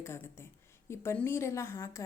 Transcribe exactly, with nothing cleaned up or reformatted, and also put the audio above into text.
ಆಗುತ್ತೆ. ಈ ಪನ್ನೀರೆಲ್ಲ ಹಾಕ.